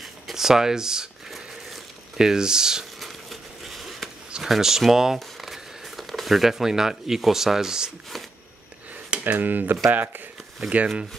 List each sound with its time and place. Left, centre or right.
0.0 s crumpling: centre
3.0 s a sound: centre
4.3 s speech: centre
9.2 s speech: right